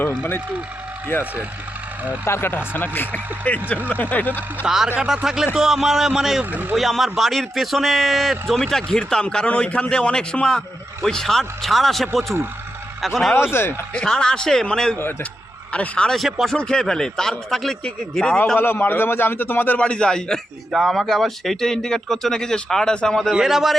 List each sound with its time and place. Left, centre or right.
0.1 s a man's voice: left
2.2 s a man's voice: left
4.6 s a man's voice: centre
6.4 s speech: right
6.7 s a man's voice: centre
13.5 s speech: left
13.9 s speech: centre
16.1 s a man's voice: centre
16.6 s a man's voice: centre; by 19.8 s left
19.8 s speech: centre
23.3 s a man's voice: centre